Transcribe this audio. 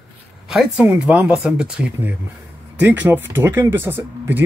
Heizung und Warmwasser in Betrieb nehmen. Den Knopf drücken, bis das